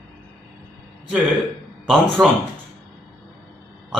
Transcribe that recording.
যে বামফ্রন্ট।